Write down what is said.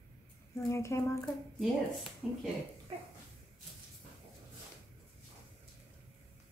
Feeling okay, Margaret? Yes, thank you.